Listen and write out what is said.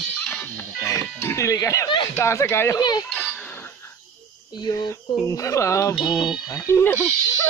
Dili kayo. Taas kayo. Yoko. Mabuhay.